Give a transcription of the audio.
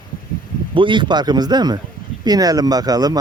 Bu ilk parkımız değil mi? Binelim bakalım.